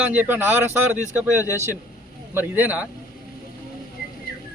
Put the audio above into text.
అని చెప్పి నాగార్జున సాగర్ తీసుకుపోయి చేసిండ్రు. మరి ఇదేనా?